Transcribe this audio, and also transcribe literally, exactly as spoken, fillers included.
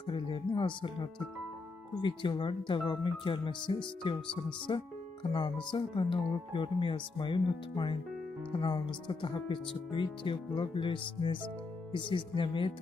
karelerini hazırladık. Bu videoların devamı gelmesini istiyorsanız kanalımıza abone olup yorum yazmayı unutmayın. Kanalımızda daha birçok video bulabilirsiniz. Bizi izlemeye